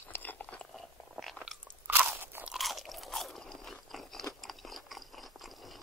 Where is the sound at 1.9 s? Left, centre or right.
Right.